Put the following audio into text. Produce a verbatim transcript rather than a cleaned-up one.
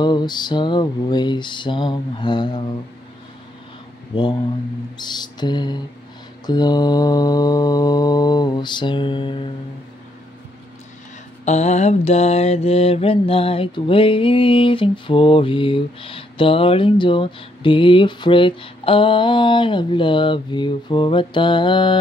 Goes away somehow. One step closer. I've died every night waiting for you. Darling, don't be afraid. I have loved you for a thousand.